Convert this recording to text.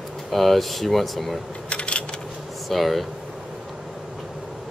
She went somewhere. Sorry.